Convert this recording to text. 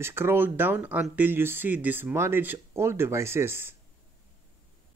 Scroll down until you see this Manage All Devices.